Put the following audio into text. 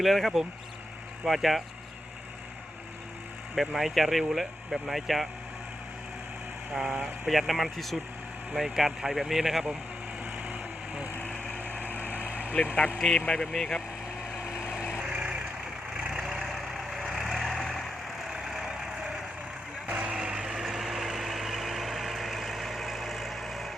เลยนะครับผม ว่าจะ แบบไหนจะเร็วและแบบไหนจะ ประหยัดน้ำมันที่สุดในการถ่ายแบบนี้นะครับผม เล่นตามเกมไปแบบนี้ครับ